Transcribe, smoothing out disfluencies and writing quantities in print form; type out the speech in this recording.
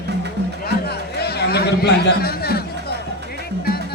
அந்த கருப்புலாம் இல்லை.